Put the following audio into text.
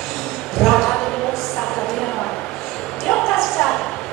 ราคาเดโมซาตาเดียเดี๋ยวกาสา